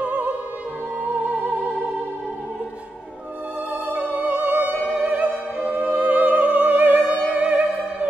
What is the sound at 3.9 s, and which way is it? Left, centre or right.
Music, right.